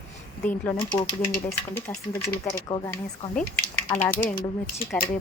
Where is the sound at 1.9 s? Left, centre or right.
Centre.